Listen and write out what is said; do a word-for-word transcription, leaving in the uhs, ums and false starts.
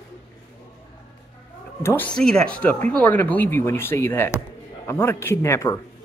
Don't say that stuff. People are gonna believe you when you say that. I'm not a kidnapper.